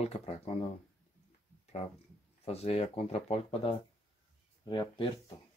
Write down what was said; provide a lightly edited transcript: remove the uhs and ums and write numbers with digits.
Para fazer a contrapolca para dar reaperto.